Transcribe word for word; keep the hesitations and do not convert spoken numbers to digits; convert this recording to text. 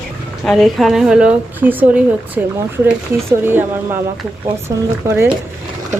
আর এখানে হলো খিচুড়ি হচ্ছে, মসুরের খিচুড়ি আমার মামা খুব পছন্দ করে। তো।